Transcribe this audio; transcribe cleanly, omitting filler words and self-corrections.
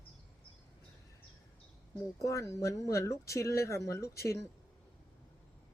หมูก้อนเหมือนลูกชิ้นเลยค่ะ เหมือนลูกชิ้น